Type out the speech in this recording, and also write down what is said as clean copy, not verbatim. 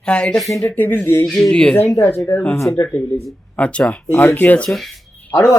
হ্যাঁ, এটা centre table দিয়ে, এই যে দিয়ে। ডিজাইনটা আছে এটা সেন্টার টেবিল, এই যে। আচ্ছা, আর কি আছে? আরো।